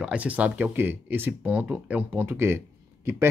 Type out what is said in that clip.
Aí você sabe que é o quê? Esse ponto é um ponto o quê? Que